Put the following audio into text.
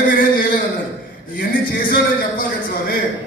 మీరేం చేయలేదన్నాడు. ఇవన్నీ చేసావు నేను చెప్పాలి కదా స్వామి.